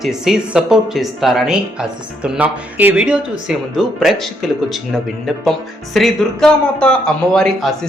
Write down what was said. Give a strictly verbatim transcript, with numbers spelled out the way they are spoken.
చేసి సపోర్ట్ చేస్తారని ఆశిస్తున్నాం. ఈ వీడియో చూసే ముందు ప్రేక్షకులకు చిన్న విన్నపం. శ్రీ దుర్గామాత అమ్మవారి ఆశీస్సు.